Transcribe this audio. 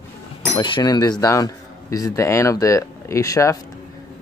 Machining this down. This is the end of the E-shaft.